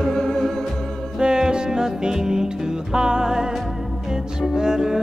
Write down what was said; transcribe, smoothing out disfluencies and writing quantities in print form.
There's nothing to hide. It's better.